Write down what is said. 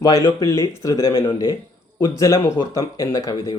വൈലോപ്പിള്ളി ശ്രീധരമേനോന്റെ ഉജ്ജ്വല മുഹൂർത്തം എന്ന കവിതയുടെ.